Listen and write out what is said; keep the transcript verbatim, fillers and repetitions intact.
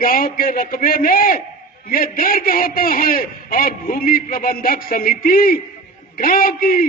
गांव के रकबे में ये दर्ज होता है और भूमि प्रबंधक समिति गांव की।